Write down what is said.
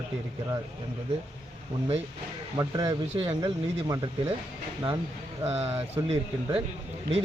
இருக்கிறார் என்பது உண்மை. மற்ற விஷயங்கள் நீதிமன்றத்தில் நான் சொல்லியிருக்கின்றேன்.